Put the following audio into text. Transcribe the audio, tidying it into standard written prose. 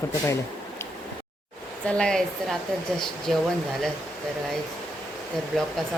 करतो पहिले. चला गाईज, तर आता जस्ट जेवण झालं. तर गाईज, तर ब्लॉग कसा